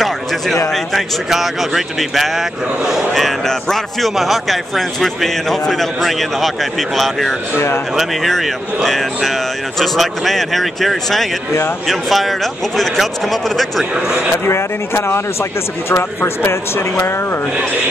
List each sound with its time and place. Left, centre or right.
0.9 s speech: centre
7.5 s speech: left
8.0 s speech: centre
14.4 s speech: left